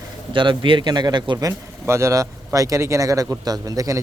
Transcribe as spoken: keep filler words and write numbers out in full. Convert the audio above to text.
যারা বিয়ের কেনাকাটা করবেন বা যারা পাইকারি কেনাকাটা করতে আসবেন, দেখেন।